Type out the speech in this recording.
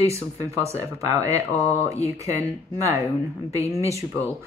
Do something positive about it, or you can moan and be miserable.